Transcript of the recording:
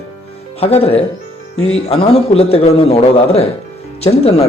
ಹಾಗಾದರೆ ಈ ಅನಾನುಕೂಲತೆಗಳನ್ನು ನೋಡೋದಾದರೆ ಚಂದ್ರನ